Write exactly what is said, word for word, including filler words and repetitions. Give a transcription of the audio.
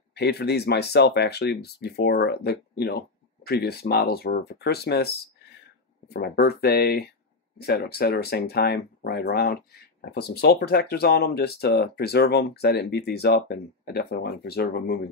Paid for these myself, actually, before the, you know, previous models were for Christmas, for my birthday, et cetera, et cetera, same time, right around. I put some sole protectors on them just to preserve them because I didn't beat these up, and I definitely want to preserve them moving.